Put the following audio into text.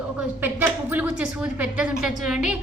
ఒక పెద్ద పువ్వులు గుచ్చే సూది పెద్దది ఉంటుంది చూడండి.